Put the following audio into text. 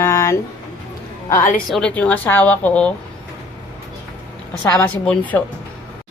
Yan. Aalis ulit yung asawa ko, oh. Kasama si Bunso.